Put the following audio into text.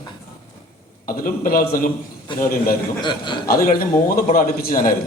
അതിലും ബലാത്സംഗം പരിപാടി ഉണ്ടായിരുന്നു. അത് കഴിഞ്ഞ് 3 പടം അടുപ്പിച്ച് ഞാനായിരുന്നു.